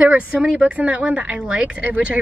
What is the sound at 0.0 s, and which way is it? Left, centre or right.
Speech, right.